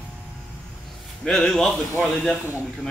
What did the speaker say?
Yeah, they love the car. They definitely want me to come.